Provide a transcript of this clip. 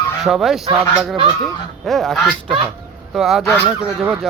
সবাই ছাদ বাগানের প্রতি আকৃষ্ট হয়। তো আজ আমরা চলে যাবো।